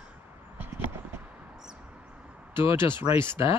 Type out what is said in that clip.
Do I just race that?